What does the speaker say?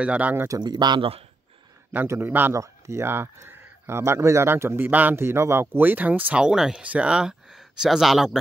Bây giờ đang chuẩn bị ban rồi. Đang chuẩn bị ban rồi. Thì bạn bây giờ đang chuẩn bị ban thì nó vào cuối tháng 6 này sẽ già lộc này.